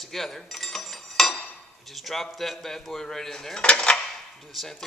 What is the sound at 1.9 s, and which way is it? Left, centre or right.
Speech, centre.